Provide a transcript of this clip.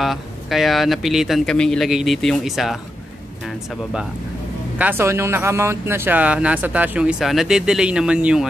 Kaya napilitan kaming ilagay dito yung isa. Yan, sa baba. Kaso nung nakamount na siya, nasa taas yung isa, nade-delay naman yung